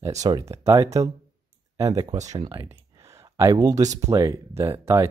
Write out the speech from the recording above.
Sorry, the title and the question ID. I will display the title.